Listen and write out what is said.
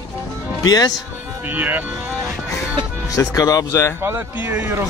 Pijesz? Piję. Wszystko dobrze. Palę, piję i roz...